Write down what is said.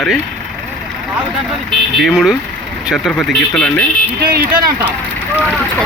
మరి భీముడు ఛత్రపతి గిత్తలండి. ఇటేనంట.